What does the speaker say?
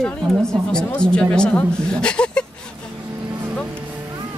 Forcément, si tu appelles Sarah.